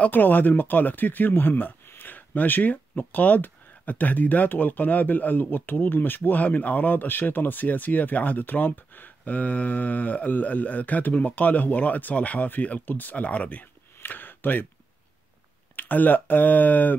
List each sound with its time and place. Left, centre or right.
0.1 s speech: left
14.0 s a sound: left
15.7 s speech: left